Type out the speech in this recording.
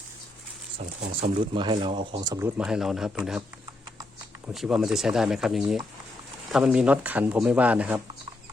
สั่งของสำรุดมาให้เราเอาของสำรุดมาให้เรานะครับดูนะครับ คุณคิดว่ามันจะใช้ได้ไหมครับอย่างนี้ ถ้ามันมีน็อตขันผมไม่ว่านะครับ